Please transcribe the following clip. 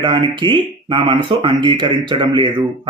నా మనసు అంగీకరించడం లేదు.